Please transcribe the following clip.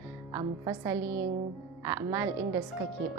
Fasalin a'mal ɗin da suka keɓanta.